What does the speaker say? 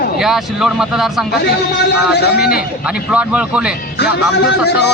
या सिल्लोड मतदारसंघातील जमिनी आणि प्लॉट बळकवले या अब्दुल सत्तार.